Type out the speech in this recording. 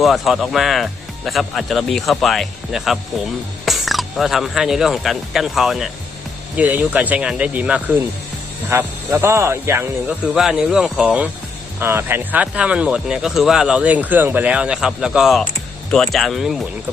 ถอดออกมานะครับ อาจจะระบีเข้าไปนะครับ ผม ก็ทำให้ในเรื่องของการกั้นเพลาเนี่ย ยืดอายุการใช้งานได้ดีมากขึ้นนะครับ แล้วก็อย่างหนึ่งก็คือว่าในเรื่องของแผ่นคลัตช์ถ้ามันหมดเนี่ยก็คือว่าเราเร่งเครื่องไปแล้วนะครับ แล้วก็ตัวจานมันไม่หมุนก็